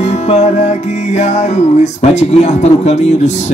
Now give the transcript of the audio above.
Para guiar o Vai te guiar para o caminho do céu.